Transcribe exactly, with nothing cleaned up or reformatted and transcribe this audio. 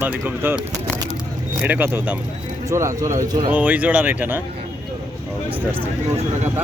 মাদি কবুতর, এটা কত দাম? জোড়া জোড়া ওই জোড়া। ও, ওই জোড়ার এটা না? ও, বুঝতে পারছি। পনেরোশো টাকা দাম।